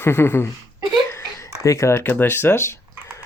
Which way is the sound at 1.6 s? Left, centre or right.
Left.